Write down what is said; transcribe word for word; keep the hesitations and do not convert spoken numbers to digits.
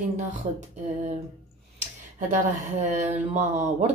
ناخذ آه هذا راه الماء ورد.